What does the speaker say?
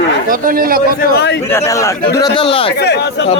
কত নিল? কত? 2.5 লাখ। 2.5 লাখ।